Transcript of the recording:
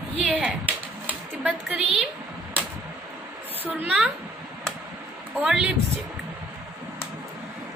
ये है तिब्बत क्रीम, सुरमा और लिपस्टिक।